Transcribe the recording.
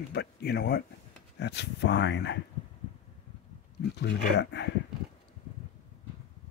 But you know what? That's fine. Glue that.